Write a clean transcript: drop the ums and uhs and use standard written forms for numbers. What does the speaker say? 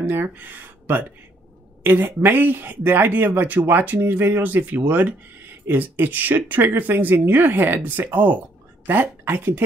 There. But it may, the idea about you watching these videos, if you would, is it should trigger things in your head to say, oh, that I can take.